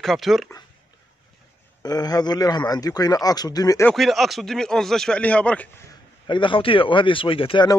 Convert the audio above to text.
Captur. هذو اللي راهم عندي. وكاينه اكسو 2000، وكاينه اكسو 2011 شفع عليها برك هكذا خوتي. وهذه السويقه تاعنا.